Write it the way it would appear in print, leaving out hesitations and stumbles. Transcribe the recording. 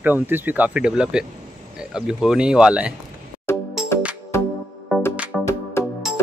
29 भी काफ़ी डेवलप है, अभी होने ही वाला है।